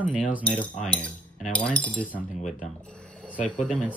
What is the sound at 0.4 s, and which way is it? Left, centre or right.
Speech, centre.